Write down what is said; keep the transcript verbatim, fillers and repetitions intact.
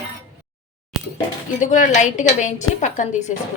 ఇది కూడా లైట్గా వేయించి పక్కన తీసేసుకుందాం.